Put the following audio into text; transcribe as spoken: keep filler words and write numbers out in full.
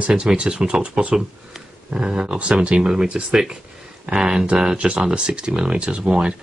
Centimeters from top to bottom, uh, or seventeen millimeters thick, and uh, just under sixty millimeters wide.